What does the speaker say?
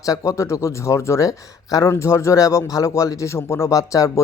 কতটুকু ঝরঝরে, কারণ ঝরঝরে এবং ভালো কোয়ালিটি সম্পন্ন বাচ্চার।